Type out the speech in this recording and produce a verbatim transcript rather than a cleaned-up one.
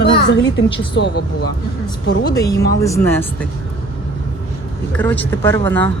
Вона взагалі тимчасово була. Споруда, її мали знести. І, коротше, тепер вона.